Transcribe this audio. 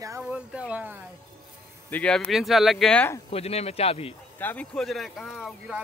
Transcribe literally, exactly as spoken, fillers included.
क्या बोलते हैं भाई। देखिए अभी प्रिंस लग गए हैं खोजने में चाबी। चाबी खोज रहे हैं कहाँ गिरा।